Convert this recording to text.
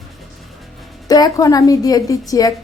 তো এখন আমি দিয়ে দিচ্ছি 1